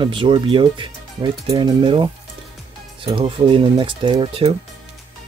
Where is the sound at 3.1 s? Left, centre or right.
Centre.